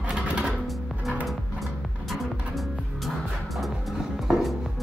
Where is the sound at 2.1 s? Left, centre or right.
Centre.